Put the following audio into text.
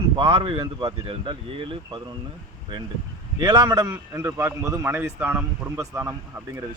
பார்வை வந்து பார்த்தீர்கள் என்றால் 7, 11, 2. ஏழாம் இடம் என்று பார்க்கும்போது மனைவி ஸ்தானம், குடும்பஸ்தானம் அப்படிங்கிற.